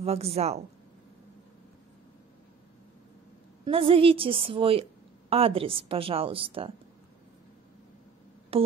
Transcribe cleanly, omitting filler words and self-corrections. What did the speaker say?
Вокзал. Назовите свой адрес, пожалуйста.